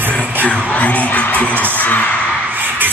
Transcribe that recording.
Thank you, 우리 바꿔줬어.